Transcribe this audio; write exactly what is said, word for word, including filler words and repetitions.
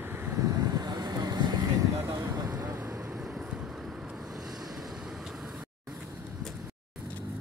რა ვიცი, შეხედე რა დავიბადე რა.